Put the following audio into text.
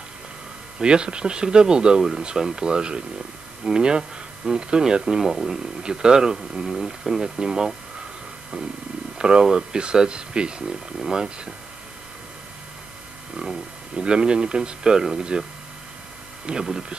Но я, собственно, всегда был доволен своим положением. У меня никто не отнимал гитару, никто не отнимал право писать песни, понимаете? Ну, и для меня не принципиально, где я буду писать.